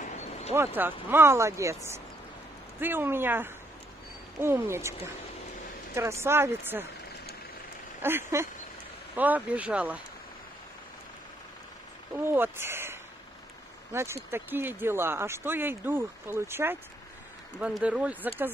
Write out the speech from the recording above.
Вот так, молодец. Ты у меня умничка, красавица. Побежала. Вот. Значит, такие дела. А что я иду получать? Бандероль. Заказала.